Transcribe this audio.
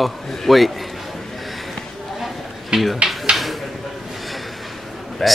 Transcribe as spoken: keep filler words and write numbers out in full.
Oh, wait. Can you? Uh...